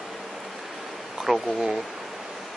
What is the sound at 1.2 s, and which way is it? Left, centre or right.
Speech, centre.